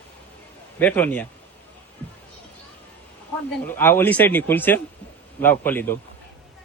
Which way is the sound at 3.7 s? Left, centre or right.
Centre.